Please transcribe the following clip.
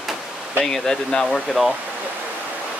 Dang it, that did not work at all.